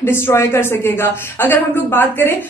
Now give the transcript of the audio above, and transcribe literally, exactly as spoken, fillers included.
Destroy कर सकेगा। अगर हम लोग बात करें।